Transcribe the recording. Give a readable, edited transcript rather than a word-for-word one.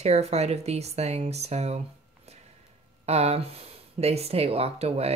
Terrified of these things, so they stay locked away.